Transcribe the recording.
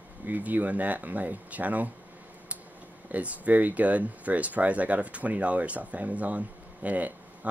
Review on that on my channel. It's very good for its price. I got it for $20 off Amazon, and it.